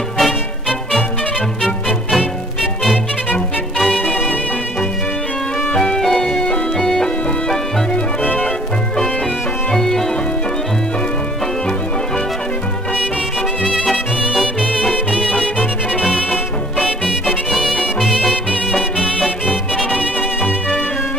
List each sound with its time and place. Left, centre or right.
0.2 s music: centre
2.0 s music: centre
4.0 s music: left
5.9 s music: centre
9.7 s music: centre
16.0 s music: right
17.5 s music: centre
19.2 s music: right